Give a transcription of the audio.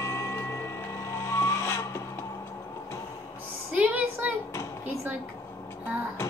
Seriously? He's like, ah.